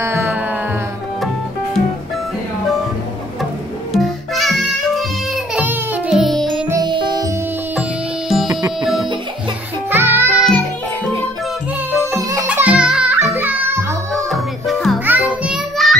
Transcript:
아무 노래다, 아무 노래.